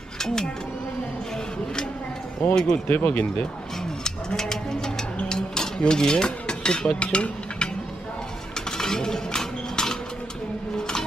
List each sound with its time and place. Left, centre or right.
0.2 s speech: centre
2.5 s speech: centre
2.9 s speech: left
4.0 s music: centre
7.0 s stir: left
8.7 s a sound: centre